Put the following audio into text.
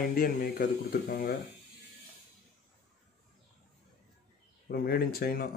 Indian make அது கொடுத்துருக்காங்க. அப்புறம் மேட் இன் சைனா.